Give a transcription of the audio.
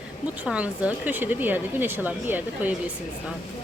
Mutfağınızda köşede bir yerde güneş alan bir yerde koyabilirsiniz rahatlıkla.